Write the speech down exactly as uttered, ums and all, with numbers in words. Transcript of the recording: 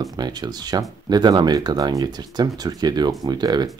Anlatmaya çalışacağım. Neden Amerika'dan getirttim? Türkiye'de yok muydu? Evet.